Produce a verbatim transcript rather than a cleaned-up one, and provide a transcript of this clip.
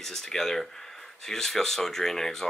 Pieces together. So you just feel so drained and exhausted.